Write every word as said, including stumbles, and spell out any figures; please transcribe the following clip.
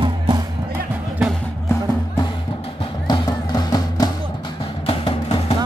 चल।